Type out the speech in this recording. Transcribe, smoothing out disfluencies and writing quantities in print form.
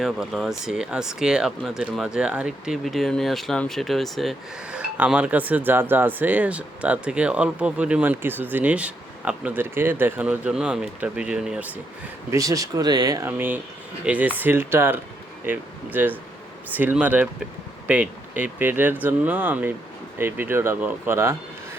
ভালো আছি। আজকে আপনাদের মাঝে আরেকটি ভিডিও নিয়ে আসলাম। সেটা হচ্ছে আমার কাছে যা যা আছে তা থেকে অল্প পরিমাণ কিছু জিনিস আপনাদেরকে দেখানোর জন্য আমি একটা ভিডিও নিয়ে আসছি। বিশেষ করে আমি এই যে সিলটার যে সিলমারে পেড, এই পেডের জন্য আমি এই ভিডিওটা করা।